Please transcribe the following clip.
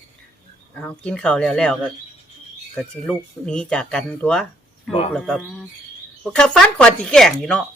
เอากินข้าวแล้วแล้วก็สิลุกหนีจากกันตั่ว ลุกแล้วก็ ข้าฟันขอนสิแกล้งอยู่เนาะ